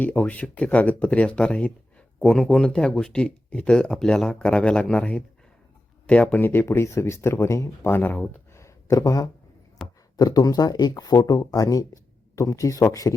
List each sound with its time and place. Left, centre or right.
0.0 s speech: left
6.3 s speech: left
7.9 s speech: left
8.5 s a sound: left
9.8 s speech: left